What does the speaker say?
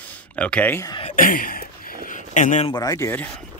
Okay? And then what I did